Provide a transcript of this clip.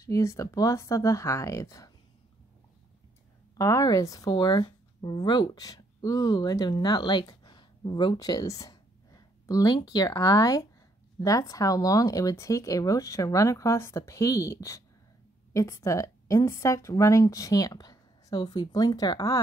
She's the boss of the hive. R is for roach. Ooh, I do not like roaches. Blink your eye. That's how long it would take a roach to run across the page. It's the insect running champ. So if we blinked our